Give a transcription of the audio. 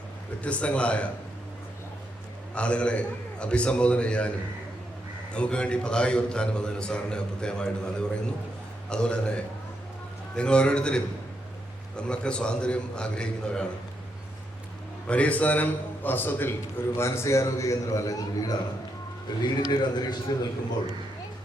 വ്യത്യസ്തങ്ങളായ ആളുകളെ അഭിസംബോധന ചെയ്യാനും നമുക്ക് വേണ്ടി പതാക ഉയർത്താനും വന്നതിന് സാറിന് പ്രത്യേകമായിട്ട് നന്ദി പറയുന്നു. അതുപോലെ തന്നെ നിങ്ങൾ ഓരോരുത്തരും, നമ്മളൊക്കെ സ്വാതന്ത്ര്യം ആഗ്രഹിക്കുന്നവരാണ്. മരിയസദനം വാസ്തവത്തിൽ ഒരു മാനസികാരോഗ്യ കേന്ദ്രമല്ല, ഇതൊരു വീടാണ്. ഒരു വീടിന്റെ ഒരു അന്തരീക്ഷത്തിൽ നിൽക്കുമ്പോൾ.